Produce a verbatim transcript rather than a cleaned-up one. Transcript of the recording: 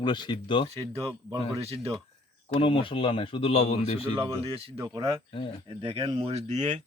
সিদ্ধ। সিদ্ধ, বড় করে সিদ্ধ। কোনো মশলা নাই, শুধু লবণ দিয়ে সিদ্ধ। শুধু লবণ দিয়ে সিদ্ধ করা। হ্যাঁ। দেখেন মরিচ দিয়ে।